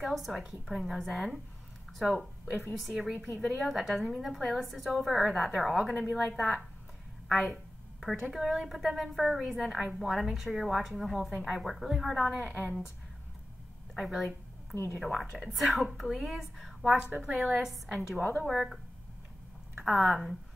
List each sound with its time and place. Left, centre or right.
0.0 s a woman's voice: centre
5.9 s a woman's voice: centre
6.1 s a woman's voice: centre
13.9 s a woman's voice: centre
16.8 s a woman's voice: centre
19.8 s a woman's voice: centre